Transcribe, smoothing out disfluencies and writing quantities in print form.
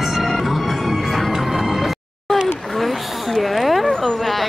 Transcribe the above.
Not only found a wall. We're here. Oh my god.